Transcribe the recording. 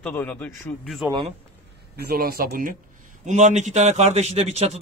Da oynadı. Şu düz olanın. Düz olan sabunlu. Bunların iki tane kardeşi de bir çatıda.